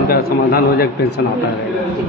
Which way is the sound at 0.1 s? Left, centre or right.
Left.